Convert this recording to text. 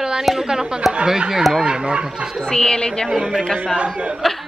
Pero Dani nunca nos contestó. Dani tiene novia, no va a contestar. Sí, él ya es un hombre casado.